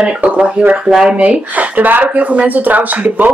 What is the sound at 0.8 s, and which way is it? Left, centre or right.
Speech, centre.